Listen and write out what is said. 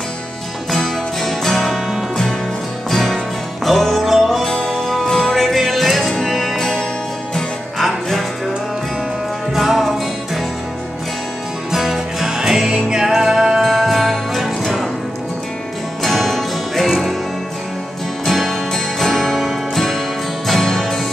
Oh Lord, if you're listening, I'm just a lost Christian, and I ain't got much company.